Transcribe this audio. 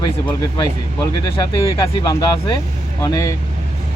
পাইছে, বলগেট পাইছে, বলগেটের সাথে ওই কাছে বান্ধা আছে অনেক।